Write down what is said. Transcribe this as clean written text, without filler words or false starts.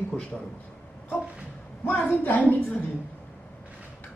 کشتار بزرگ. خب ما از این دهه می‌گذریم.